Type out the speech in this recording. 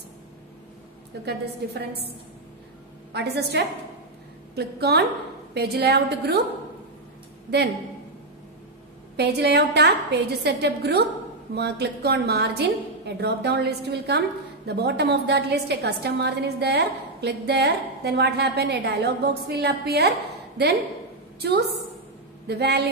Look at this difference. What is the step? Click on page layout group, then page layout tab, page setup group, click on margin, a drop down list will come. The bottom of that list, a custom margin is there. Click there. Then what happened? A dialog box will appear. Then choose the value.